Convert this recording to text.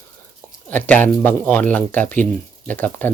อาจารย์บังออนลังกาพินนะครับท่าน